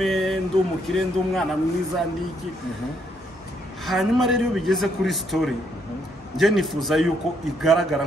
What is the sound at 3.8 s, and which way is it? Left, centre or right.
A man's voice, centre.